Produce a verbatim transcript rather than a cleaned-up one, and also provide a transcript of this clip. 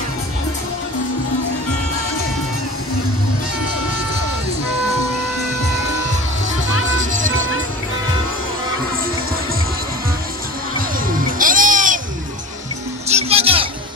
Hello, Chief Parker.